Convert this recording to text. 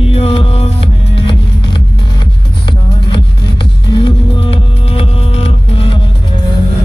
Your pain. It's time to fix you up again.